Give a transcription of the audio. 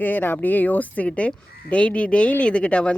நான் அப்படியே யோசிச்சுக்கிட்டு டெய்லி டெய்லி இதுக்கிட்ட வந்து.